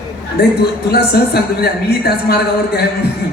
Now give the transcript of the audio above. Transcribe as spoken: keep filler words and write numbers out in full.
नाही, तू तुला सहज सांगतो, म्हणजे मी त्याच मार्गावरती आहे म्हणून.